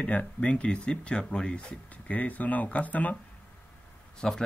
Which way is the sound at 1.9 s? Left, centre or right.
Left.